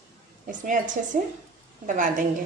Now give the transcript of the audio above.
इसमें अच्छे से दबा देंगे।